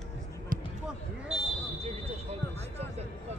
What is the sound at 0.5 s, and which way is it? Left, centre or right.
Basketball bounce, right.